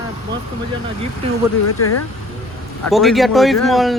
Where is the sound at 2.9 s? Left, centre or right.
Centre.